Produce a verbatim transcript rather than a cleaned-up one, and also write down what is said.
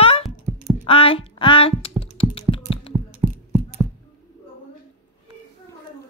আয় আয়।